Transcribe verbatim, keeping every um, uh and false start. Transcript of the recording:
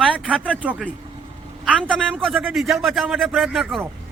વાયા ખાત્રજ ચોકડી. આમ તમે એમ કહો છો કે ડીઝલ બચાવવા માટે પ્રયત્ન કરો.